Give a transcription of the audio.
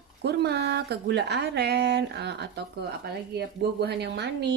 kurma, ke gula aren, atau ke apalagi ya, buah-buahan yang manis.